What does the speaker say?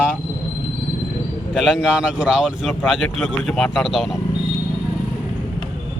తెలంగాణకు రావాల్సిన ప్రాజెక్టుల గురించి మాట్లాడుతూ ఉన్నాం.